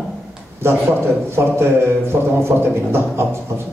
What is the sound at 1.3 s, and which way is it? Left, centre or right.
Speech, right.